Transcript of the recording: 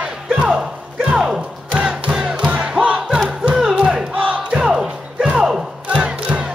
Go Go！邓志伟，Go Go！